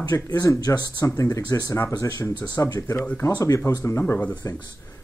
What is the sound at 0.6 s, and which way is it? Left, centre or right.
Speech, left.